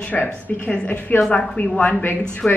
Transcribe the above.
Trips because it feels like we one big tour.